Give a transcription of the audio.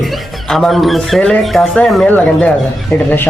আমার ছেলে একটা আছে, মেয়ের লাগান দেখা যায় এটা।